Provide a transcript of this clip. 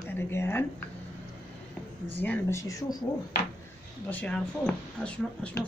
أركان مزيان باش يشوفوه، باش يعرفوه اشنو.